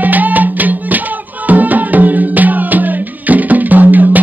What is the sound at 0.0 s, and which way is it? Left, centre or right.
Music, right.